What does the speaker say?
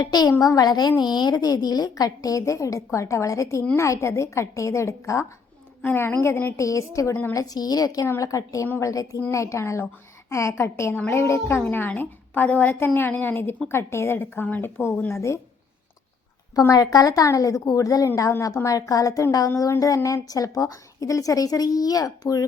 Cut ചെയ്യുമ്പം വളരെ നേരെ രീതിയിൽ കട്ട് ചെയ്ത് എടുക്കുക കേട്ടോ. വളരെ തിന്നായിട്ടത് കട്ട് ചെയ്തെടുക്കുക. അങ്ങനെയാണെങ്കിൽ അതിന് ടേസ്റ്റ് കൂടും. നമ്മളെ ചീരയൊക്കെ നമ്മൾ കട്ട് ചെയ്യുമ്പോൾ വളരെ തിന്നായിട്ടാണല്ലോ കട്ട് ചെയ്യുക. നമ്മളിവിടെയൊക്കെ അങ്ങനെയാണ്. അപ്പോൾ അതുപോലെ തന്നെയാണ് ഞാനിതിപ്പം കട്ട് ചെയ്തെടുക്കാൻ വേണ്ടി പോകുന്നത്. അപ്പോൾ മഴക്കാലത്താണല്ലോ ഇത് കൂടുതൽ ഉണ്ടാകുന്നത്. അപ്പോൾ മഴക്കാലത്ത് ഉണ്ടാകുന്നത് കൊണ്ട് തന്നെ ചിലപ്പോൾ ഇതിൽ ചെറിയ ചെറിയ പുഴു.